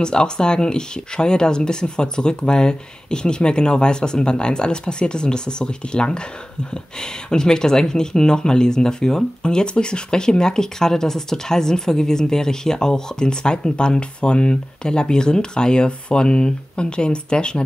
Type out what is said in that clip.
Muss auch sagen, ich scheue da so ein bisschen vor zurück, weil ich nicht mehr genau weiß, was in Band 1 alles passiert ist und das ist so richtig lang. Und ich möchte das eigentlich nicht nochmal lesen dafür. Und jetzt, wo ich so spreche, merke ich gerade, dass es total sinnvoll gewesen wäre, hier auch den zweiten Band von der Labyrinth-Reihe von James Dashner.